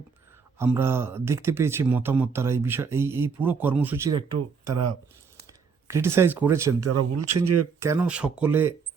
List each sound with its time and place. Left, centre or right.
0.6 s speech: centre
5.5 s speech: centre
6.8 s speech: right
7.8 s speech: centre